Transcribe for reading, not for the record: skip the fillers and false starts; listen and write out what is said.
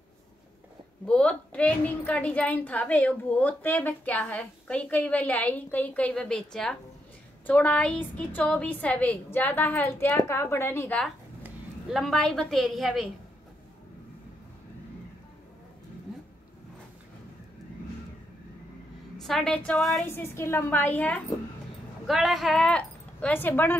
बहुत ट्रेंडिंग का डिजाइन था बे यो, बहुत बिक्या है, कई कई वे ल्याई, कई कई वे बेचा। चौड़ाई इसकी 24 है बे, ज्यादा हेल्थिया का बड़ा नहीं गा, लंबाई बतेरी है बे। 44.5 इसकी लंबाई है। गला है वैसे बन।